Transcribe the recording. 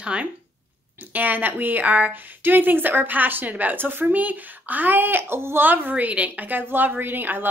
Time and that we are doing things that we're passionate about. So for me, I love reading. Like, I love reading. I